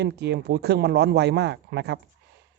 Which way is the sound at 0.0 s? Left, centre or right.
Right.